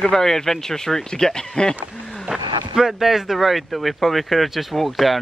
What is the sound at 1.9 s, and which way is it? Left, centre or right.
Wild animals, centre.